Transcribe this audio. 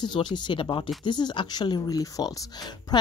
This is what he said about it. This is actually really false.